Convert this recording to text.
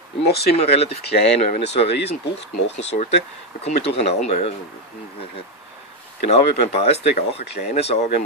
Ich mache sie immer relativ klein, weil wenn ich so eine riesen Bucht machen sollte, dann komme ich durcheinander. Ja. Genau wie beim Palstek auch ein kleines Auge.